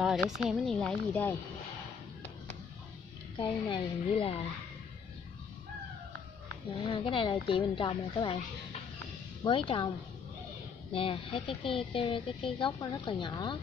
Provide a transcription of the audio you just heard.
Rồi để xem cái này là cái gì đây. Cây này hình như là cái này là chị mình trồng nè các bạn, mới trồng nè, thấy cái gốc nó rất là nhỏ.